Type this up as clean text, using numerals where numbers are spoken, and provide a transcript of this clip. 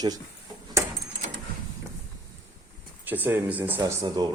Keçək evimizin içərisinə doğru.